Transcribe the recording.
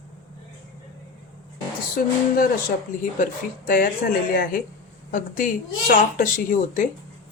सुंदर अशी आपली ही बर्फी तयार झालेली आहे. अगदी सॉफ्ट अशी ही होते.